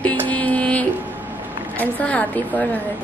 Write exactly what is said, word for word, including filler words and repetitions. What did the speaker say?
I'm so happy for her.